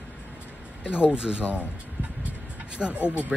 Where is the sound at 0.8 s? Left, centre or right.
Right.